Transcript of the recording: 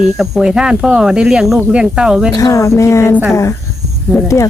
กับป่วยท่านพ่อได้เลี้ยงลูกเลี้ยงเต้าแม่นบ่ ค่ะแม่นค่ะแม่เตี้ย